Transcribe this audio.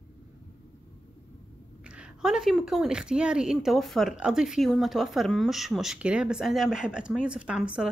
هنا في مكون اختياري، إن توفر أضيفيه وما توفر مش مشكلة، بس أنا دائما بحب أتميز في طعم السلطة.